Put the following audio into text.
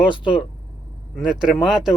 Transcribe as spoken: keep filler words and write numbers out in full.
Просто не тримати.